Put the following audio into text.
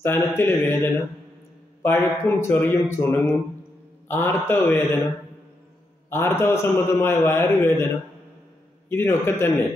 സ്തനത്തിലെ വേദന, പഴുപ്പും ചൊറിയും ചുണങ്ങും, ആർത്തവ വേദന, ആർത്തവ സംബന്ധമായ വയറുവേദന, ഇതിനൊക്കെ തന്നെ.